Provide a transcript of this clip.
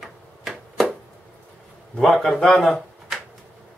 Два кардана.